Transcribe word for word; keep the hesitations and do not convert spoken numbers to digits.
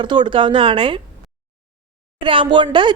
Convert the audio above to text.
ചേർത്ത് കൊടുക്കാവുന്നതാണ്. ഗ്രാമ്പു കൊണ്ട്.